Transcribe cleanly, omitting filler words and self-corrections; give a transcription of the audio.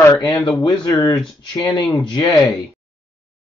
And the Wizards, Channing J.